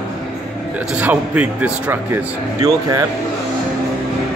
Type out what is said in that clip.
That's just how big this truck is. Dual cab.